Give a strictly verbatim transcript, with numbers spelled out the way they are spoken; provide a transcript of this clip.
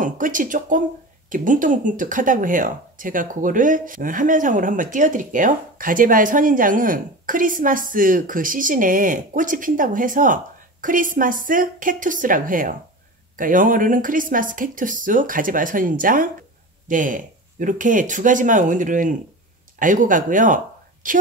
끝이 조금 이렇게 뭉뚱뭉뚱하다고 해요. 제가 그거를 화면상으로 한번 띄워드릴게요. 가재발 선인장은 크리스마스 그 시즌에 꽃이 핀다고 해서 크리스마스 cactus라고 해요. 그러니까 영어로는 크리스마스 cactus, 가재발 선인장. 네, 이렇게 두 가지만 오늘은 알고 가고요.